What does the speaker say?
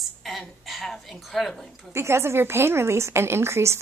And have incredibly improved. Because of your pain relief and increased